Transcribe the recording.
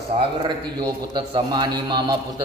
Virattiyo buddhassa mānī mama buddha.